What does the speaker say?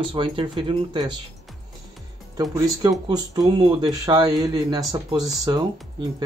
Isso vai interferir no teste. Então por isso que eu costumo deixar ele nessa posição, em pé.